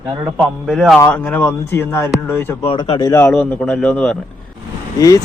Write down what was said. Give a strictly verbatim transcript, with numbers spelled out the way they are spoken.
ഞാനിവിടെ പമ്പിൽ ഇങ്ങനെ വന്ന് ചെയ്യുന്ന ആരുണ്ടോ ചോദിച്ചപ്പോൾ അവിടെ കടയിൽ ആള് വന്നിക്കണല്ലോ എന്ന് പറഞ്ഞു. ഈ.